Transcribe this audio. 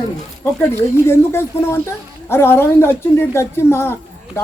ఒక్కటి ఇది ఎందుకు వేసుకున్నాం అంటే, అరే అరవింద్ వచ్చింది, ఇక్కడికి వచ్చి మా.